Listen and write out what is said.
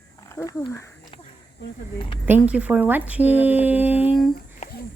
Thank you for watching.